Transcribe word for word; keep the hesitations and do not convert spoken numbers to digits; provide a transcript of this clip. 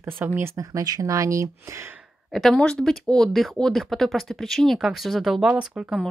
Совместных начинаний. Это может быть отдых, отдых по той простой причине, как все задолбало, сколько можно.